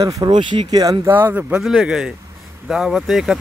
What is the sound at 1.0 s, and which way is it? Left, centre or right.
Speech, right.